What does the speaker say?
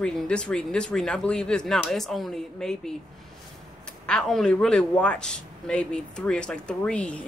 Reading, this reading, this reading. I believe this. Now, it's only maybe, I only really watch maybe three. It's like three.